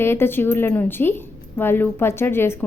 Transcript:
లేత చిగుర్ల నుంచి వాళ్ళు పచ్చడి చేసుకుంటారు.